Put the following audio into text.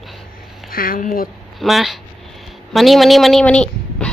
พังหมด มา มานี่มานี่มานี่มานี่